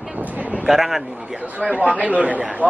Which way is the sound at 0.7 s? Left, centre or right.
Centre.